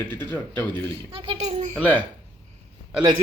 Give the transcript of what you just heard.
കെട്ടിട്ട് ഒറ്റ വലി വലിക്കും. അല്ലേ? അല്ലേ?